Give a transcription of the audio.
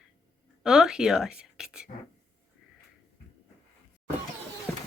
Ох, Йося, кить.